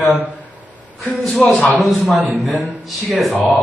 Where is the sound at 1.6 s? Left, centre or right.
Centre.